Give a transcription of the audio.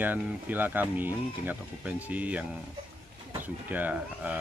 Villa kami tingkat okupansi yang sudah